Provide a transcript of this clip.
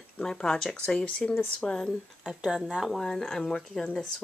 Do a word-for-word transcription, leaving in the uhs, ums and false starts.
My project. So you've seen this one, I've done that one, I'm working on this one.